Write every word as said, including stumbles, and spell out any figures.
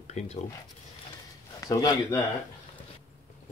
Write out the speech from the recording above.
Pintle. So we're going to get that.